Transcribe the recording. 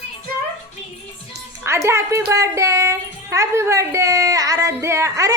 Aadya, happy birthday, happy birthday Aaradhya. अरे.